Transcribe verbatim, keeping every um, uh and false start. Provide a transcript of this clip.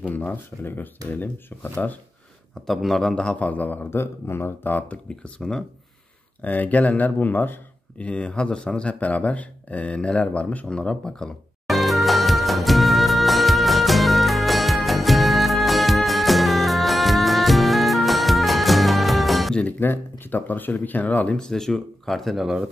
Bunlar şöyle gösterelim, şu kadar. Hatta bunlardan daha fazla vardı. Bunları dağıttık bir kısmını. Ee, gelenler bunlar. Ee, hazırsanız hep beraber e, neler varmış onlara bakalım. Öncelikle kitapları şöyle bir kenara alayım. Size şu kartelaları